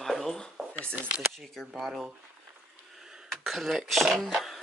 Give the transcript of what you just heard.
Bottle. This is the shaker bottle collection.